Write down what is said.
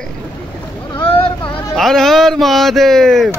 Har Har Mahadev.